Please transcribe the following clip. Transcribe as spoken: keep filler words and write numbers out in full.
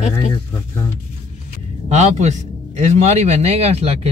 Gracias por todo. Ah, pues es Mari Venegas la que